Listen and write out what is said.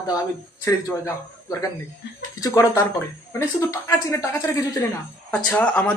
দাও, আমি ছেড়ে দিচ্ছি, যাও, দরকার নেই, কিছু করো তারপরে। মানে শুধু টাকা চেনে, টাকা ছাড়া কিছু চেনে না। আচ্ছা, আমার।